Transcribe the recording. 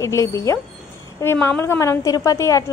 ఇడ్లీ బియ్యం. ఇవి మామూలుగా మనం తిరుపతి అట్లా.